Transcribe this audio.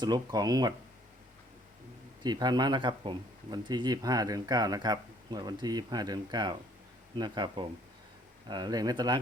สรุปของงวด ที่ผ่านมานะครับผมวันที่ 25 เดือน 9 นะครับงวดวันที่ 25 เดือน 9 นะครับผม เลขในตาราง